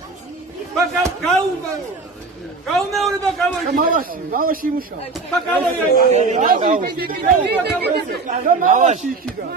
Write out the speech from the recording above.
გაუმეორება გამოვიდა. მავაში მუშაობ. და მავაში იქიდან.